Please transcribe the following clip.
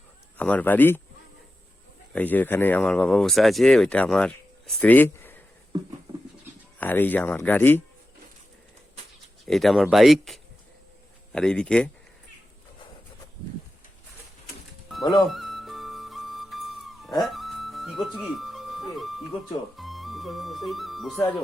আমার বাড়ি। এই যে এখানে আমার বাবা বসে আছে, ওইটা আমার স্ত্রী, আর এই যে আমার গাড়ি, এটা আমার বাইক। আর এইদিকে বলো, হ্যাঁ কি করছো? কি কি করছো? বসে আছো?